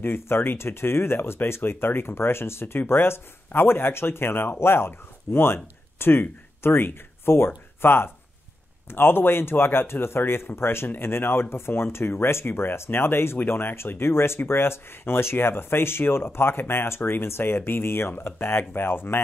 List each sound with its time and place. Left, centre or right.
0.0 s speech: left